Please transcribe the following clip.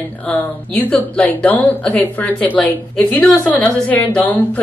You could like, don't, okay, for a tip, like if you're doing someone else's hair, don't put